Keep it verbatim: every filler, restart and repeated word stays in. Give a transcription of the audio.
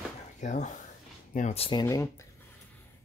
There we go. Now it's standing.